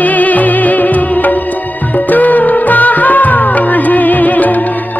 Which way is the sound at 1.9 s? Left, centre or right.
Left.